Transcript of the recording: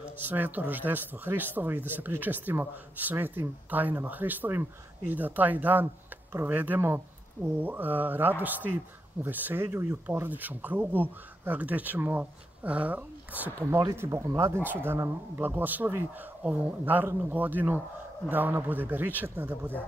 Sveto Roždestvo Hristovo i da se pričestimo svetim tajnama Hristovim i da taj dan provedemo u radosti, u veselju i u porodičnom krugu, gde ćemo se pomoliti Bogomladencu da nam blagoslovi ovu narednu godinu, da ona bude beričetna, da bude